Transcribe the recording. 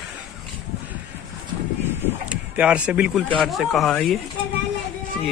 प्यार से, बिल्कुल प्यार से कहा है ये।